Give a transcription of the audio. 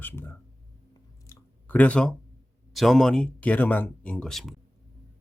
것입니다. 그래서 German이 게르만인 것입니다.